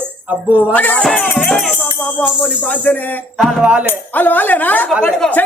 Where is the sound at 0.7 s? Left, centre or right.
Left.